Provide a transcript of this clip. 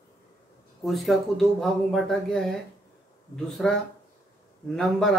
कोशिका को दो भागों में बांटा गया है। दूसरा, नंबर।